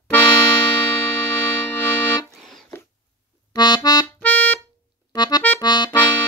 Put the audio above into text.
(no speech)